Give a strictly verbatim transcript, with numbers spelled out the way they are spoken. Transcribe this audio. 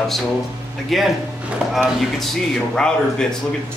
So again, um, you can see, you know, router bits. Look at